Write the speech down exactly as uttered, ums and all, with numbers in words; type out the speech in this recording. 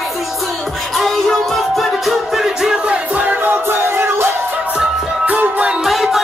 Hey, you must put the coupe in the gym, but twelve on twelve, hit a whip. Coupe wasn't made for.